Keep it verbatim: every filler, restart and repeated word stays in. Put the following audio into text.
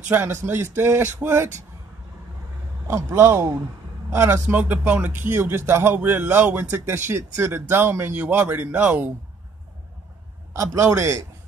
Trying to smell your stash? What? I'm blowed. I done smoked up on the cube just a whole real low and took that shit to the dome, and you already know. I blowed it.